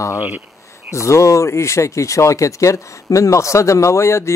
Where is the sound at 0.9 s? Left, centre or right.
Left.